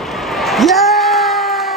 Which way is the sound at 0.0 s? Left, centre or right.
Centre.